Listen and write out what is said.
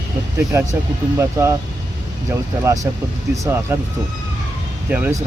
प्रत्येकाच्या कुटुंबाचा ज्यावेळेस त्याला अशा पद्धतीचा आघात होतो त्यावेळेस.